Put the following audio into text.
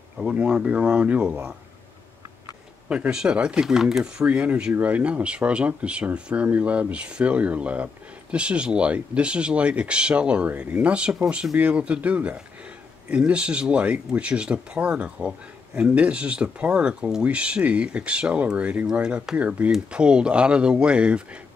I wouldn't want to be around you a lot. Like I said, I think we can get free energy right now. As far as I'm concerned, Fermilab is failure lab. This is light. This is light accelerating. Not supposed to be able to do that. And this is light, which is the particle. And this is the particle we see accelerating right up here, being pulled out of the wave.